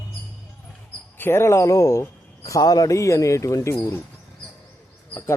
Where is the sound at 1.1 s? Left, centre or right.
Left.